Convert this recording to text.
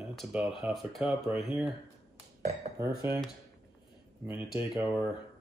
That's about half a cup right here. Perfect. I'm going to take our